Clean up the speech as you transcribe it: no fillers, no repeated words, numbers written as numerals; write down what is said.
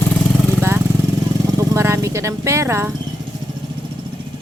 Diba? Kapag marami ka ng pera,